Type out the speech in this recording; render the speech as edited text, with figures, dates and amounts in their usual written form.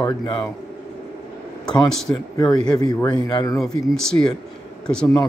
Now. Constant, very heavy rain. I don't know if you can see it because I'm not.